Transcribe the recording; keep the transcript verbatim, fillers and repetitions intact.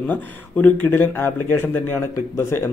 ഒരു കിടിലൻ ആപ്ലിക്കേഷൻ തന്നെയാണ് ക്ലിക്ക് ബസ്.